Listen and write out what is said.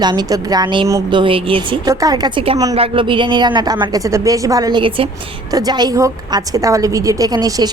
আমি তো গ্রানেই মুগ্ধ হয়ে গিয়েছি। তো কার কাছে কেমন লাগলো বিরিয়ানি রান্নাটা? আমার কাছে তো বেশ ভালো লেগেছে। তো যাই হোক, আজকে তাহলে ভিডিওটা এখানে শেষ।